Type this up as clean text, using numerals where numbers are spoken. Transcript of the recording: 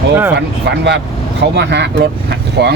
โอ้ ฝันว่าเขามาหารถหาของ